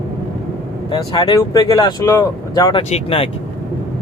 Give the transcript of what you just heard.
60-এর উপরে গেলে আসলে যাওয়াটা ঠিক না।